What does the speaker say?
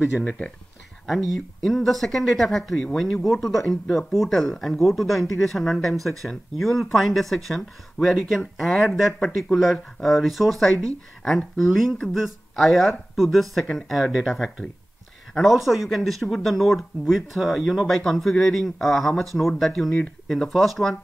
Be generated. And you, in the second data factory, when you go to the portal and go to the integration runtime section, you will find a section where you can add that particular resource ID and link this IR to this second data factory. And also you can distribute the node with, by configuring how much node that you need in the first one.